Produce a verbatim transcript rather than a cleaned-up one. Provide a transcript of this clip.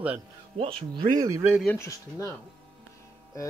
Then, what's really, really interesting now.